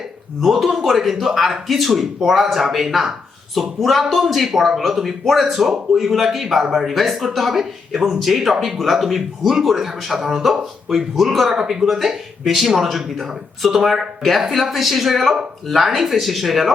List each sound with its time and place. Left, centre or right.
0.5 s speech: centre